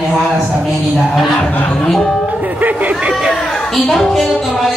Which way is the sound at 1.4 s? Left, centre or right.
Left.